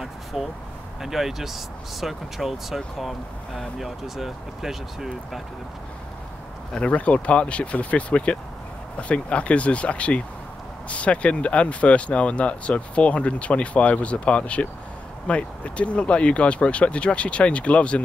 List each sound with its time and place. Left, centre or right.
0.0 s a sound: centre
1.0 s speech: centre
6.7 s speech: left